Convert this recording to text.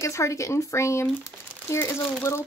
It's hard to get in frame. Here is a little